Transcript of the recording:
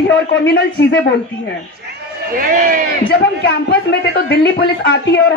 है और कम्युनल चीजें बोलती है। जब हम कैंपस में थे तो दिल्ली पुलिस आती है और।